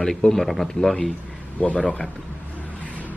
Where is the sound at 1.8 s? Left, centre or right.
Left.